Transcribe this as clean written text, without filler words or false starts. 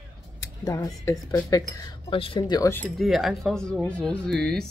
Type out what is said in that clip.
Das ist perfekt. Und ich finde die Orchidee einfach so, so süß.